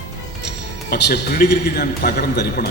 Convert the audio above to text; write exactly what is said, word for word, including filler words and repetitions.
പക്ഷേ പ്രീ ഡിഗ്രിക്ക് ഞാൻ തകർന്ന് തരിപ്പണമായി.